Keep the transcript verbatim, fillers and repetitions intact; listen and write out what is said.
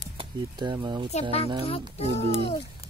Kita mau tanam ubi.